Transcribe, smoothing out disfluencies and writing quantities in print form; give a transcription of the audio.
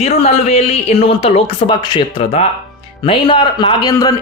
ತಿರುನಲ್ವೇಲಿ ಎನ್ನುವಂಥ ಲೋಕಸಭಾ ಕ್ಷೇತ್ರದ ನೈನಾರ್ ನಾಗೇಂದ್ರನ್.